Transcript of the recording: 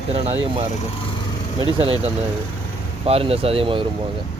திறன் அதிகமாக இருக்கும். மெடிசன் ஐட்டம் தான் இது. ஃபாரினர்ஸ் அதிகமாக விரும்புவாங்க.